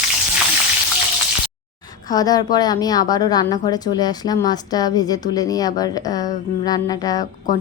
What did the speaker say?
খাওয়া দাওয়ার পরে আমি আবারও রান্নাঘরে চলে আসলাম, মাছটা ভেজে তুলে নিয়ে আবার রান্নাটা।